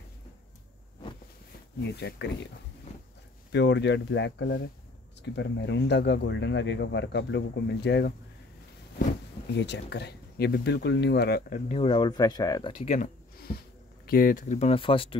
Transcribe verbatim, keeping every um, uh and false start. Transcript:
ये चेक करिएगा, pure jet black colour है, इसके ऊपर मैरून धागा, गोल्डन धागे का वर्क आप लोगों को मिल जाएगा। ये चेक करें, ये भी बिल्कुल new new arrival fresh आया था, ठीक है ना। ये तकरीबन फर्स्ट।